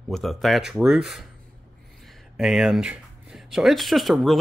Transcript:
with a thatch roof. And so it's just a really